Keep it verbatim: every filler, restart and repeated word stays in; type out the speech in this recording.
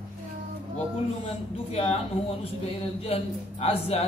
وكل من دفع عنه ونسب إلى الجهل عز.